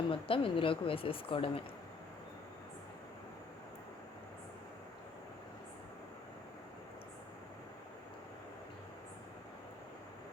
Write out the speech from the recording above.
మొత్తం ఇందులోకి వేసేసుకోవడమే.